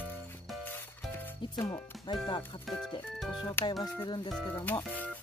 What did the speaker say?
いつもライター買ってきてご紹介はしてるんですけども、